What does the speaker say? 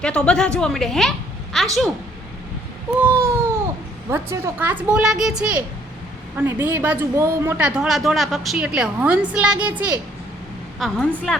ત્યાં તો બધા જોવા મળે, હે આ શું? ઓ, વચ્ચે તો કાચબો લાગે છે અને બે બાજુ બહુ મોટા ધોળા ધોળા પક્ષી એટલે હંસ લાગે છે. આ હંસલા.